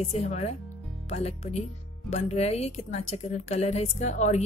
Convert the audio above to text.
से हमारा पालक पनीर बन रहा है। ये कितना अच्छा कलर है इसका। और।